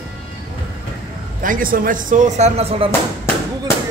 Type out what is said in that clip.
Thank you so much. So sir என்ன சொல்கிறாருன்னா, Google.